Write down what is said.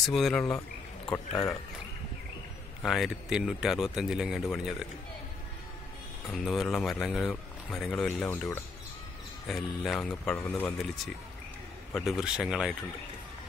മുതലുള്ള കൊട്ടാരം 1865-ലെങ്ങാണ്ട് പണിഞ്ഞത്. അന്ന് മുതലുള്ള മരങ്ങളും എല്ലാം ഉണ്ട് ഇവിടെ. എല്ലാം അങ്ങ് പടർന്ന് പന്തലിച്ച് പടുവൃക്ഷങ്ങളായിട്ടുണ്ട്.